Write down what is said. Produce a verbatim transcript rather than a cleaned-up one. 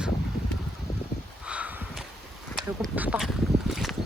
배고프다.